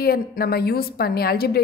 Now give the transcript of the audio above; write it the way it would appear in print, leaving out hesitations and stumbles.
நம்ம யூஸ் பண்ணி அல்ஜிப்ரேக்.